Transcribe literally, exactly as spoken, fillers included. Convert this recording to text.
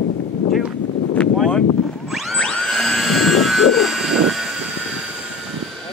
Two, one. One.